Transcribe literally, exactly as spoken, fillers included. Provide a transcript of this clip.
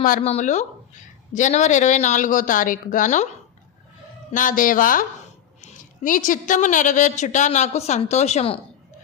మర్మములు జనవరి ఇరవై నాలుగో తారీఖు గాను. నా దేవా, నీ చిత్తము నెరవేర్చుట నాకు సంతోషము.